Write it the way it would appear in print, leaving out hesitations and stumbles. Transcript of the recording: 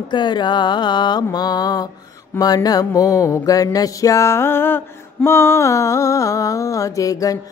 Rama மனமோகன Shyama Jagan.